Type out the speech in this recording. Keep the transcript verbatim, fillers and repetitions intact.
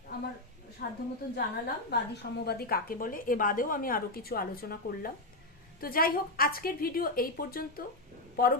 আমার সাধ্য মতন জানালাম বাদী সমবাদী কাকে বলে। এ বাদেও আমি আরো কিছু আলোচনা করলাম। তো যাই হোক, আজকের ভিডিও এই পর্যন্ত। পরবর্তী।